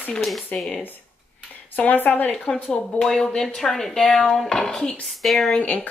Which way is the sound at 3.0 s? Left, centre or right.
Centre.